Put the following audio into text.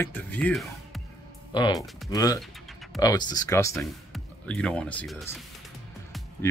Like the view. Oh, bleh. Oh, it's disgusting. You don't want to see this.